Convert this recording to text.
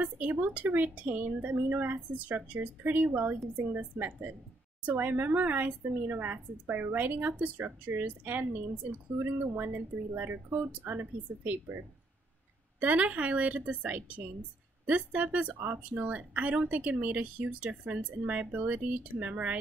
Was able to retain the amino acid structures pretty well using this method. So I memorized the amino acids by writing out the structures and names, including the 1 and 3 letter codes on a piece of paper. Then I highlighted the side chains. This step is optional and I don't think it made a huge difference in my ability to memorize.